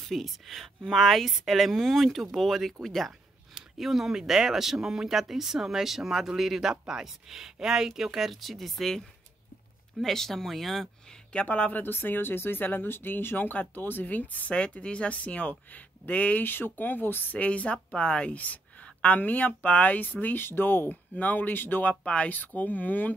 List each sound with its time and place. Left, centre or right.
0.0 s speech: centre
11.3 s speech: left
11.8 s speech: left
14.5 s speech: left
16.4 s speech: left
17.3 s speech: left
20.3 s speech: left
21.1 s speech: left
22.0 s speech: left